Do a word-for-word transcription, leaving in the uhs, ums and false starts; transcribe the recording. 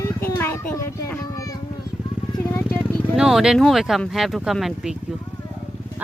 Everything my thing. I don't know. She's gonna teacher. No, then who will come, have to come and pick you?